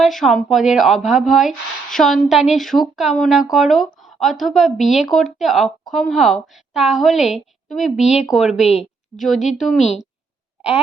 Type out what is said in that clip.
সম্পদের অভাব হয়, সন্তানের সুখ কামনা করো অথবা বিয়ে করতে অক্ষম হও, তাহলে তুমি বিয়ে করবে। যদি তুমি।